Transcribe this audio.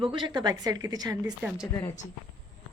बघू शकता back side किती छान दिसते आमच्या घराची.